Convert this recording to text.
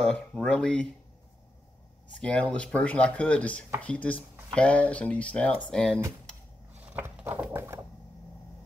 A really scandalous person, I could just keep this cash and these stamps and.